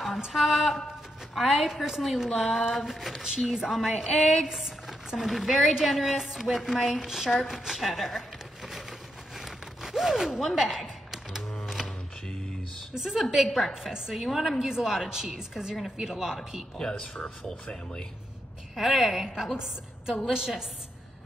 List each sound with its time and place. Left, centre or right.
0.3 s a woman's voice: centre
2.3 s speech: centre
2.7 s a woman's voice: centre
9.4 s a sound: centre
12.9 s a woman's voice: centre
15.0 s a woman's voice: centre
15.5 s a woman's voice: centre
16.7 s speech: centre
18.8 s a woman's voice: centre
19.2 s a woman's voice: centre